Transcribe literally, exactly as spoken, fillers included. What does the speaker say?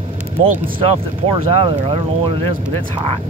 molten stuff that pours out of there. I don't know what it is, but it's hot.